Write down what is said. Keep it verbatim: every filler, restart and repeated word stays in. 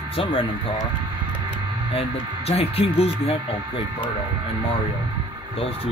Some random car. And the giant King Boo's behind. Oh, great, Birdo and Mario. Those two.